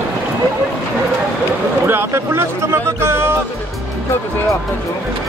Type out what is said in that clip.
우리 앞에 플래시 좀만 끌까요? 비켜주세요, 앞에 좀.